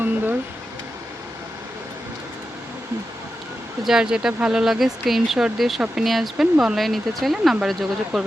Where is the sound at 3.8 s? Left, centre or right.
Centre.